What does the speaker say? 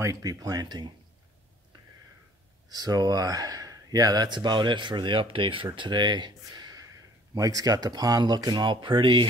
Might be planting. So yeah, that's about it for the update for today. Mike's got the pond looking all pretty.